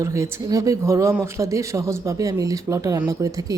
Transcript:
হয়েছে। এভাবে ঘরোয়া মশলা দিয়ে সহজভাবে আমি ইলিশ পোলাওটা রান্না করে থাকি।